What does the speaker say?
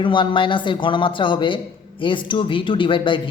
1- এর ঘনমাত্রা হবে S2 V2 divide by V।